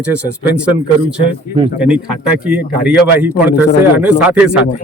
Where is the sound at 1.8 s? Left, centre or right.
Centre.